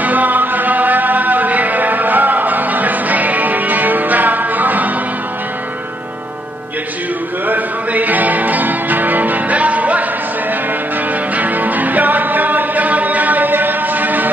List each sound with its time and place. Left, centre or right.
0.0 s music: right
7.4 s music: right
11.3 s music: right